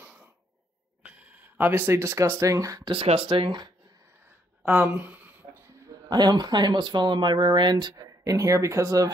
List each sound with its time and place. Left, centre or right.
0.0 s a sound: centre
1.7 s speech: right
2.8 s speech: right
4.7 s a sound: centre
6.0 s speech: right
7.9 s speech: right